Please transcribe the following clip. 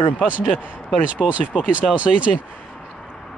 And passenger, very sportive bucket style seating.